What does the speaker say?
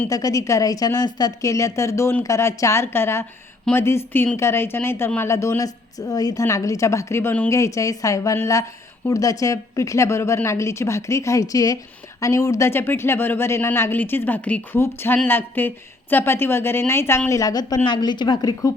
तर कधी करायच्या नसतात, केल्या तर 2 करा, 4 करा, मधीच 3 करायच्या नाही तर मला 2च इथं नागलीच्या भाकरी बनवून घ्यायच्या आहे. साहेबांना उडदाच्या पिठल्याबरोबर नागलीची भाकरी खायची आहे आणि उडदाच्या पिठल्याबरोबर आहे ना नागलीचीच भाकरी खूप छान लागते. चपाती वगैरे नाही चांगली लागत, पण नागलीची भाकरी खूप.